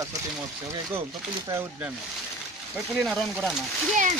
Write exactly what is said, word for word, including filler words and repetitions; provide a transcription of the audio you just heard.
Sotim office. Okay, go. Puli firewood blem. Bai puli na ron go daun na. Yeah.